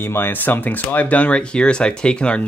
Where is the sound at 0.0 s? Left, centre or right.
Left.